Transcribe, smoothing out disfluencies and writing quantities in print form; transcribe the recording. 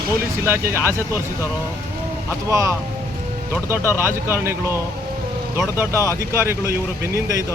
Police ಇಲಾಖೆಗೆ ಆಸೆ ತೋರಿಸಿದಾರೋ ಅಥವಾ ದೊಡ್ಡ ದೊಡ್ಡ ರಾಜಕಾರಣಿಗಳು, ದೊಡ್ಡ ದೊಡ್ಡ ಅಧಿಕಾರಿಗಳು ಇವರು ಬೆನ್ನಿಂದ ಇದ್ದಾರೋ.